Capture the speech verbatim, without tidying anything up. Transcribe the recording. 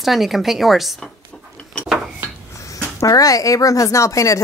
Done, you can paint yours. All right, Abram has now painted his.